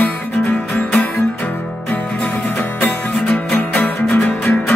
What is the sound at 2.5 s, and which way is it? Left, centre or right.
Music, left.